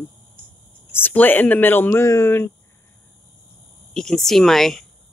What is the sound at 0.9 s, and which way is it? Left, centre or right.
Speech, left.